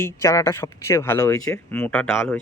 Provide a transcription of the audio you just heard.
এই চারাটা সবচেয়ে ভালো হয়েছে, মোটা ডাল হয়েছে।